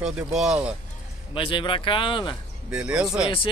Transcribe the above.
Show de bola. Mas vem pra cá, Ana. Beleza?